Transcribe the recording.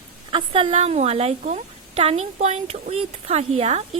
আসসালামু আলাইকুম, turning point with Fahiya.